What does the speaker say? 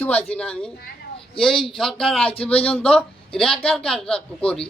পাইছি না আমি। এই সরকার আইসে পর্যন্ত রেখার কাজটা করি।